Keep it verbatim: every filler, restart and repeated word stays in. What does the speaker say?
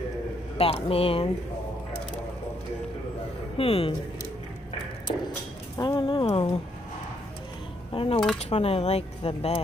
Batman. Hmm. I don't know. I don't know which one I like the best.